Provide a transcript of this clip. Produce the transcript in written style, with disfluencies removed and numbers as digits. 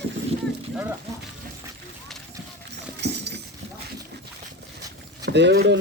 దేవుడు.